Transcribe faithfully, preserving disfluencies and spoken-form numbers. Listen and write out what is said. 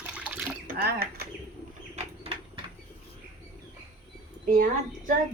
আর পেঁয়াজটা।